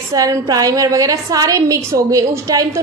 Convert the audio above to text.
Primer वगैरह सारे mix हो गए। उस टाइम तो।